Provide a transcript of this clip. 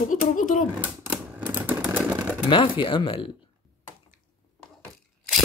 اضرب اضرب، ما في أمل.